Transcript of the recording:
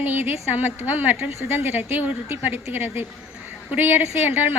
நீதி, சமத்துவம் மற்றும் சுதந்திரத்தை உறுதிப்படுத்துகிறது. குடியரசு என்றால்.